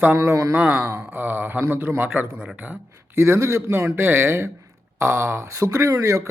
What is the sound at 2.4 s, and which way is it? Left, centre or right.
Speech, centre.